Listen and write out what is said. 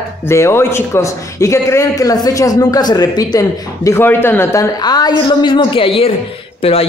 de hoy, chicos. ¿Y qué creen? Que las fechas nunca se repiten. Dijo ahorita Natán, ay, es lo mismo que ayer. Pero ayer